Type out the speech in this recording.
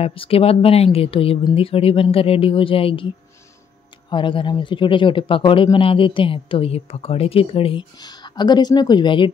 आप इसके बाद बनाएंगे तो ये बूंदी कढ़ी बनकर रेडी हो जाएगी। और अगर हम इसे छोटे छोटे पकौड़े बना देते हैं तो ये पकौड़े की कढ़ी। अगर इसमें कुछ।